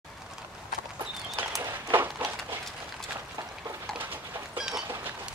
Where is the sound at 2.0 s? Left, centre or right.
Right.